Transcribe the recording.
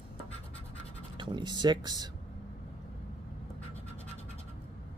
26.